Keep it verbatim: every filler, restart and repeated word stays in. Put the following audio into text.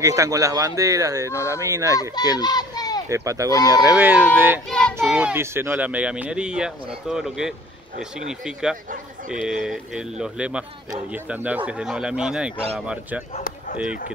Aquí están con las banderas de No a la Mina, es que el eh, Patagonia Rebelde, Chubut dice no a la megaminería, bueno, todo lo que eh, significa eh, los lemas eh, y estandartes de No a la Mina en cada marcha eh, que